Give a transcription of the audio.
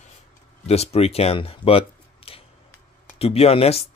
the spray can. But to be honest,